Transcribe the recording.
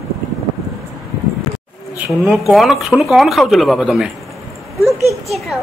ସୋନୁ, କଣ ଖାଉଥିଲ ବାବା ତମେ? ମୁଁ କିଛି ଖାଉ।